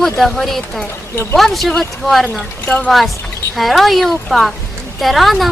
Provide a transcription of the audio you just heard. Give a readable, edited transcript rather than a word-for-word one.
Буде горіти любов животворна до вас, герої УПА, тиранам.